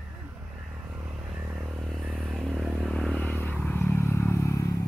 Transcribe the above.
(no speech)